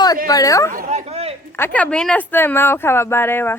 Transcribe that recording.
જ પડે હો. આખા ભીનસ તોય માવો ખાવા બહાર આવ્યા.